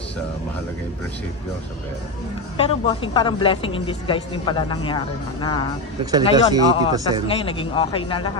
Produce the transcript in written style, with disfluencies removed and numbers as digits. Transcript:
Mahalaga yung prinsipyo sa pera. Pero bossing, parang blessing in disguise din pala nangyari, no, na ngayon, Nagsalita si Tita Sen. oo, tas ngayon naging okay na lahat.